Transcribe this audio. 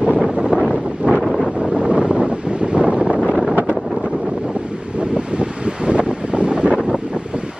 (no speech)